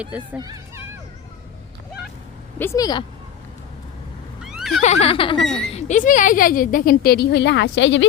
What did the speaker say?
বিস্মিকা, বিস্মিকা, এই যে দেখেন টেরি হইলে হাসে, এই যে।